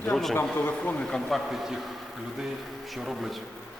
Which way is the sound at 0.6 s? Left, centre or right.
Left.